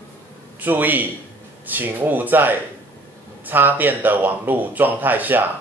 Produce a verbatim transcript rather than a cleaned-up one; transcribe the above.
注意，请勿在插电的网路状态下。